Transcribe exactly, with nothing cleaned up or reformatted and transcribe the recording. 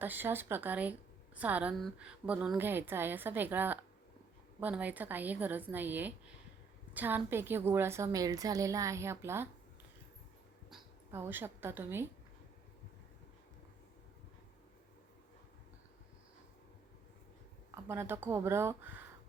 तशाच प्रकारे सारण बनवून घ्यायचं आहे, असा वेगळा बनवायचा काही गरज नाही आहे. छानपैकी गूळ असं मेल्ट झालेला आहे आपला, पाहू शकता तुम्ही. आपण आता खोबरं.